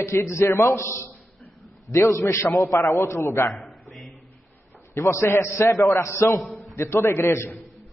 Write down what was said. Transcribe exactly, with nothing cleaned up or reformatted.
Aqui e dizer: irmãos, Deus me chamou para outro lugar. E você recebe a oração de toda a igreja.